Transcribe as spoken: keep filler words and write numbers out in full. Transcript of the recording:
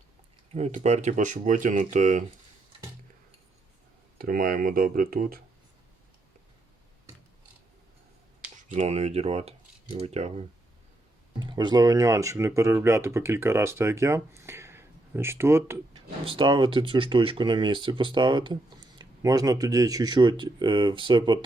Ну і тепер, типу, щоб витягнути, тримаємо добре тут, щоб знову не відірвати, і витягуємо. Важливий нюанс, щоб не переробляти по кілька разів, так як я. Значить, тут вставити цю штучку на місце, поставити. Можна тоді чуть-чуть е, всипати.